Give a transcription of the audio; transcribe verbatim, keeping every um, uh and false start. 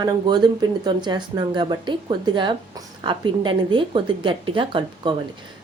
మనం గోధుమ పిండితో చేస్తున్నాం కాబట్టి కొద్దిగా ఆ పిండి అనేది కొద్దిగా గట్టిగా కలుపుకోవాలి.